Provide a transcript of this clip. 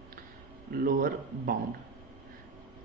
Lower bound.